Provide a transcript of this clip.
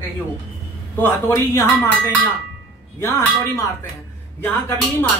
यूं तो हथौड़ी यहाँ मारते हैं, यहाँ हथौड़ी मारते हैं, यहाँ कभी नहीं मारते।